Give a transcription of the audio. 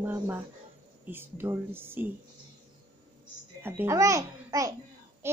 Mama is Dulce Abella. Alright.